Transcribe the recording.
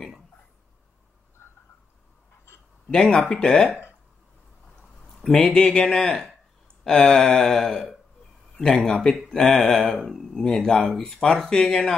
වෙනවා. දැන් අපිට මේ දේ ගැන දැන් අපිත් මේ ස්පර්ශය ගැන.